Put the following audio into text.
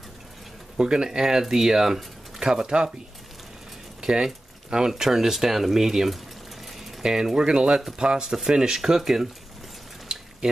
We're going to add the cavatappi. Okay, I'm going to turn this down to medium, and we're going to let the pasta finish cooking.